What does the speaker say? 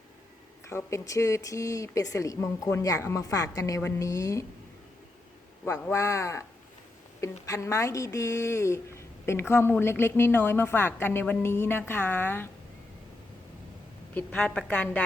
เขาเป็นชื่อที่เป็นสิริมงคลอยากเอามาฝากกันในวันนี้ หวังว่า เป็นพันไม้ดีๆ เป็นข้อมูลเล็กๆน้อยๆมาฝากกันในวันนี้นะคะ ผิดพลาดประการใด